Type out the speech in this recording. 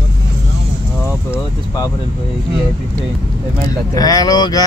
हो पळय, हो ते स्पा बरें पळय, VIP थंय मेळटा. हॅलो.